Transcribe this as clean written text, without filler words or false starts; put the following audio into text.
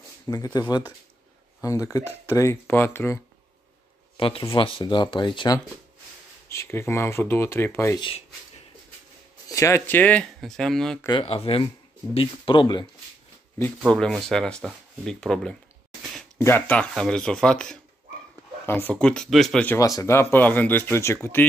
Din câte văd, am decât 3, 4, 4 vase de apă aici. Și cred că mai am vreo 2, 3 pe aici. Ceea ce înseamnă că avem big problem. Big problem în seara asta. Big problem. Gata, am rezolvat. Am făcut 12 vase de apă, avem 12 cutii.